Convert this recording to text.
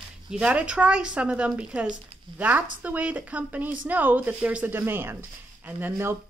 You got to try some of them because that's the way that companies know that there's a demand. And then they'll